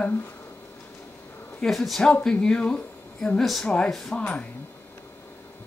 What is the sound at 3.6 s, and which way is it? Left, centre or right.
Speech, centre.